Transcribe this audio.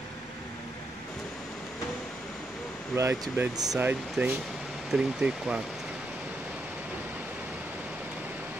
Right bedside tem 34.